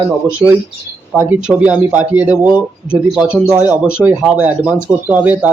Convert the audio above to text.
অবশ্যই পাখির ছবি আমি পাঠিয়ে দেবো। যদি পছন্দ হয় অবশ্যই হাফ অ্যাডভান্স করতে হবে।